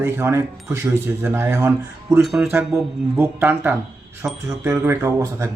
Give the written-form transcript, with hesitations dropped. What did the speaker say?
দেখে অনেক খুশি হয়েছে যে না, এখন পুরুষ মানুষ থাকবো, বুক টান টান, শক্ত শক্ত এরকম একটা অবস্থা থাকবে।